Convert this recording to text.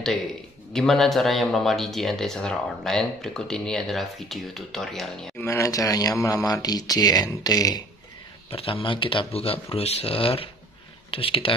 Gimana caranya melamar di J&T secara online? Berikut ini adalah video tutorialnya. Gimana caranya melamar di J&T? Pertama kita buka browser, terus kita